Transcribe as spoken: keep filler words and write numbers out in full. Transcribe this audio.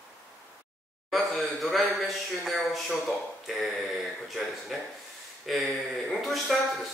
まずドライメッシュネオショート、えー、こちらですね。えー、運動した後です。